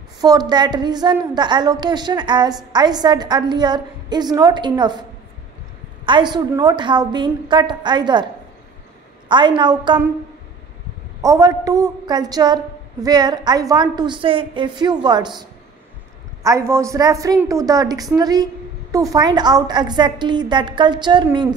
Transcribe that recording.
For that reason, the allocation, as I said earlier, is not enough. I should not have been cut either. I now come over to culture, where I want to say a few words. I was referring to the dictionary to find out exactly that culture means.